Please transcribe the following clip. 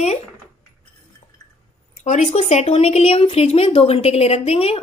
हैं और इसको सेट होने के लिए हम फ्रिज में 2 घंटे के लिए रख देंगे।